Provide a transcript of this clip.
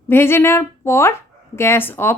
ভেজে নেওয়ার পর গ্যাস অফ।